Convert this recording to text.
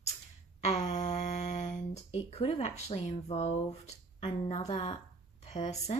And it could have actually involved another person.